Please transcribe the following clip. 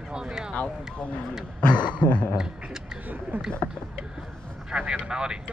Call me out. Call me you. I'm trying to think of the melody.